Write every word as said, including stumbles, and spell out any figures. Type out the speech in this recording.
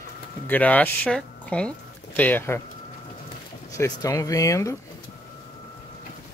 Graxa com terra. Vocês estão vendo.